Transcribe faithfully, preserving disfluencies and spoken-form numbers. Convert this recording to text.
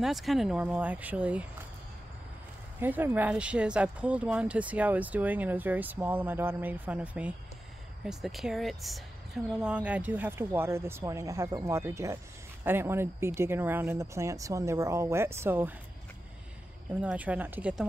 That's kind of normal, actually. Here's some radishes. I pulled one to see how I was doing, and it was very small, and my daughter made fun of me. Here's the carrots coming along. I do have to water this morning. I haven't watered yet. I didn't want to be digging around in the plants when they were all wet, so even though I try not to get them